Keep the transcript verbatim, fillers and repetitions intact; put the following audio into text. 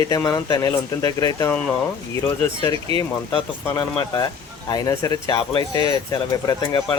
అయితే మనం తనేలు వంతెన దగ్గర అయితే ఉన్నాం. ఈ రోజు వచ్చేసరికి మొంథా తుఫాన్ అనమాట. అయినా సరే చేపలు అయితే చాలా విపరీతంగా.